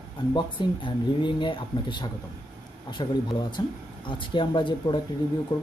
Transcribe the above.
Unboxing and রিভিউইংয়ে আপনাকে স্বাগতম। আশা করি ভালো আছেন। আজকে আমরা যে প্রোডাক্ট রিভিউ করব।